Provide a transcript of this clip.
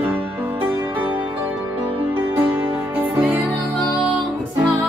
It's been a long time.